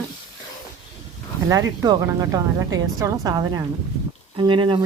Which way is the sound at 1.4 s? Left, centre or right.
Centre.